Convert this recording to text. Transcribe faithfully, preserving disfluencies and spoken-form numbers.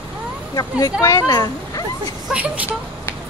Gặp người quen à? Quen không?